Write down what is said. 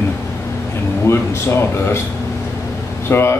In wood and sawdust. So